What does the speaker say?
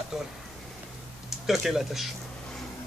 Tökéletes.